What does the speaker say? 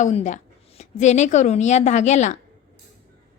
लावून द्या, जेणेकरून या धाग्याला.